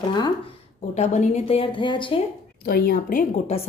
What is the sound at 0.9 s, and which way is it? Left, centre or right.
A woman's voice, left.